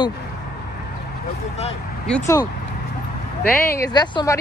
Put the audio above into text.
Have a good night. You too. Dang, is that somebody?